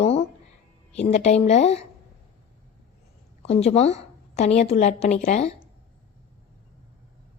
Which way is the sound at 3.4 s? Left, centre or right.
Left.